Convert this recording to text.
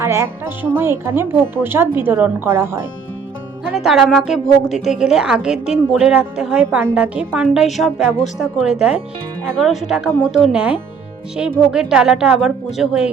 আর 1টার সময় এখানে ভোগ প্রসাদ বিতরণ করা হয়। এখানে তারা মাকে ভোগ দিতে গেলে আগের দিন বলে রাখতে হয় পান্ডাকে, পান্ডাই সব ব্যবস্থা করে দেয়। 1100 টাকা মতো নেয়। সেই ভোগের ডালাটা আবার পুজো হয়ে।